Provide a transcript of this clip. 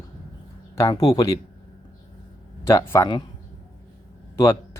ทางผู้ผลิต จะฝัง ตัว